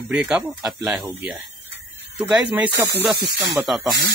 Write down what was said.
Break अब apply हो गया है। तो गाइज मैं इसका पूरा सिस्टम बताता हूँ।